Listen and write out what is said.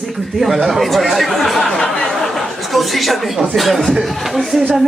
Écoutez, voilà. Parce qu'on sait jamais. On sait jamais. On sait jamais.